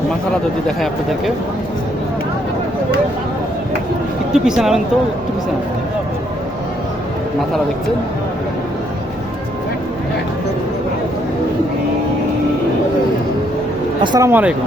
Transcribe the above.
মাথাটা যদি দেখায় আপনাদেরকে, একটু পিছিয়ে নামেন তো, একটু পিছিয়ে নামেন। মাথাটা দেখছেন। আসসালামু আলাইকুম।